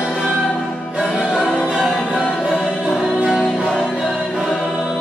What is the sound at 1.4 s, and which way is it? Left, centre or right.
Music, centre.